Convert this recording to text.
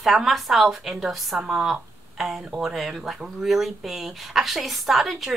Found myself end of summer and autumn like really being, actually it started